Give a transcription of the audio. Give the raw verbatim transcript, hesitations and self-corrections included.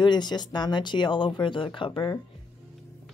It's just Nanachi all over the cover.